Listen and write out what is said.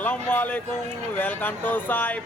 అస్సలాము అలైకుం, welcome to Sai.